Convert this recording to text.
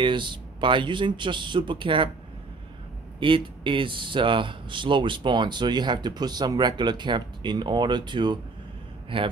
Is by using just supercap, it is slow response, so you have to put some regular cap in order to have